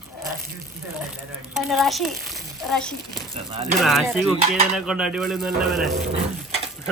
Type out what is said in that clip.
അവന് റാഷി റാഷി. റാശി കുക്ക് ചെയ്തതിനെ കൊണ്ട് അടിപൊളി നല്ല.